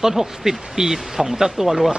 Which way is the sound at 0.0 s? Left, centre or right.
Centre.